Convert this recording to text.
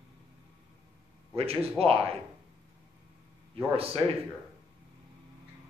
Which is why your Savior